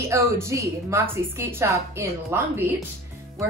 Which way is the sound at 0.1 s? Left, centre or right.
Centre.